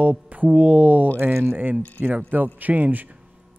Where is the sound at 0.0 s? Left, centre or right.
Right.